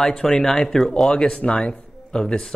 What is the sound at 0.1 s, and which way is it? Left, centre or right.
Speech, centre.